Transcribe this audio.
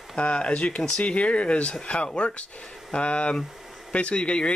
As you can see here is how it works. Basically, you get your